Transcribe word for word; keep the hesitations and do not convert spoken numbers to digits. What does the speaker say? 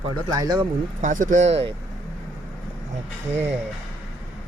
ปล่อยรถไหลแล้วก็หมุนขวาสุดเลย โอเค